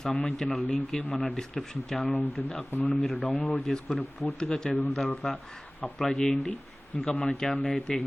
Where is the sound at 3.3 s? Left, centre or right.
Left.